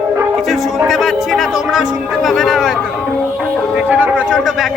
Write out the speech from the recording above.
কিছু শুনতে পাচ্ছি না, তোমরাও শুনতে পাবে না হয়তো। পেছনে প্রচন্ড।